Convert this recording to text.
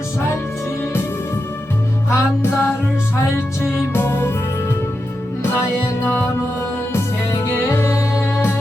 살지 한 달을 살지 모를 나의 남은 생에.